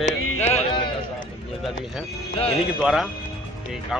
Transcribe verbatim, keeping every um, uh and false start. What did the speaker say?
हमारे नेता साहब नेताजी हैं, इन्हीं के द्वारा ये काम।